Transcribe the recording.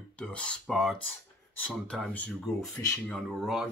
The spots. Sometimes you go fishing on a rock.